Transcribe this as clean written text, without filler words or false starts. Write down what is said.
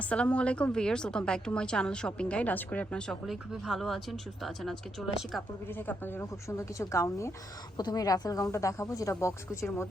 আসসালামু আলাইকুম viewers, welcome back to my channel Shopping Guide. আশা করি আপনারা সকলেই খুবই ভালো আছেন, সুস্থ আছেন। আজকে চলে আসি কাপড় বিডি থেকে আপনাদের জন্য খুব সুন্দর কিছু গাউন নিয়ে। প্রথমে রাফেল গাউনটা দেখাবো, যেটা বক্স কুচির মধ্যে।